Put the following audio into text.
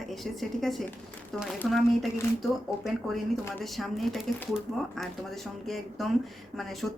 এসেছে, ঠিক আছে। তো এখনও আমি এটাকে কিন্তু ওপেন করিনি, তোমাদের সামনে এটাকে খুলবো আর তোমাদের সঙ্গে একদম মানে সত্যি।